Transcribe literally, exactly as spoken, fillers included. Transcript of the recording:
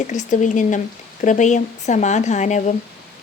ക്രിസ്തുവിൽ നിന്നും കൃപയും സമാധാനവും.